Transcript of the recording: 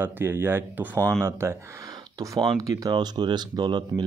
आती है या एक तूफ़ान आता है, तूफ़ान की तरह उसको रिज़्क दौलत मिले।